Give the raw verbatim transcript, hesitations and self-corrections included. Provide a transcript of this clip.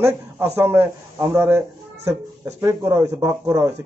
অনেক আসামে আমরা স্প্রেড করা হয়েছে, ভাগ করা হয়েছে।